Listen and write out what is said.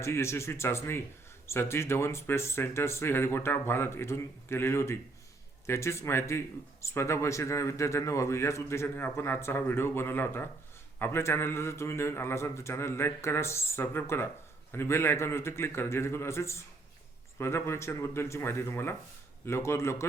यशस्वी चाचणी Satish Dhawan space centre, Sriharikota, Bharat येथून केलेली होती. त्याचीच माहिती स्पर्धा परीक्षा देणाऱ्या विद्यार्थ्यांना व्हावी याच उद्देशाने आपण आजचा हा व्हिडिओ बनवला होता. आपल्या चॅनलला जर तुम्ही नवीन आला असाल तर चॅनल लाईक करा, सबस्क्राईब करा आणि बेल आयकॉनवरती क्लिक करा, जेणेकरून असेच स्पर्धा परीक्षांबद्दलची माहिती तुम्हाला लवकरात लवकर.